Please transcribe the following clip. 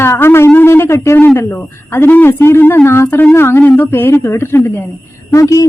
ആ മൈമൂനേന്റെ കെട്ടിയവനുണ്ടല്ലോ, അതിന് നസീറെന്ന നാസറെന്നോ അങ്ങനെ എന്തോ പേര് കേട്ടിട്ടുണ്ട് ഞാൻ. നോക്കി.